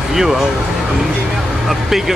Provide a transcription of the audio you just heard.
View, a bigger